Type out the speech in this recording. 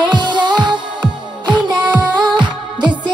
Hey now, this.